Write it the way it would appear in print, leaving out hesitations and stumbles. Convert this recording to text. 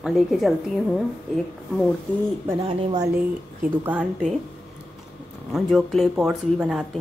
लेके चलती हूँ एक मूर्ति बनाने वाले की दुकान पे, जो क्ले पॉट्स भी बनाते।